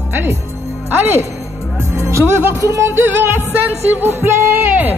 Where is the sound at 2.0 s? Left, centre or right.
Right.